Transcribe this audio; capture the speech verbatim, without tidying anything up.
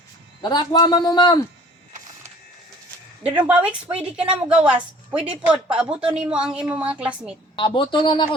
Dara ako ama mo, ma'am. Dudong Pawiks, pwede ka na mo gawas. Pwede pod, paabuto nimo ang imong mga classmate. Aboto na nako.